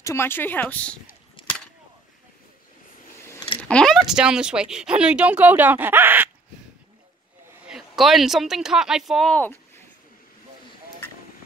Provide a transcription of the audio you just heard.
To my treehouse. I wonder what's down this way. Henry, don't go down. Ah! Gordon, something caught my fall.